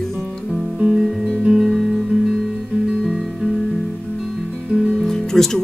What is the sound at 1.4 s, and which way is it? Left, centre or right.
Guitar, centre.